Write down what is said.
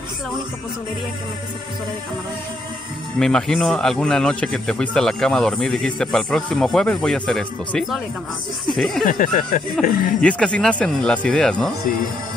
Es la única pozolería que mete ese pozole de camarón. Me imagino alguna noche que te fuiste a la cama a dormir, dijiste, para el próximo jueves voy a hacer esto, ¿sí? Pozole de camarón. ¿Sí? Y es que así nacen las ideas, ¿no? Sí.